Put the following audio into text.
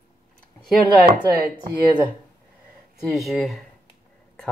现在再接着继续。